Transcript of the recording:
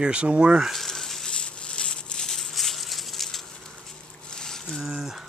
Here somewhere.